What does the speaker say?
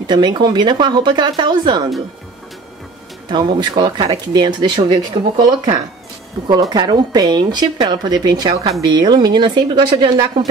E também combina com a roupa que ela tá usando. Então vamos colocar aqui dentro, deixa eu ver o que que eu vou colocar. Vou colocar um pente pra ela poder pentear o cabelo. Menina sempre gosta de andar com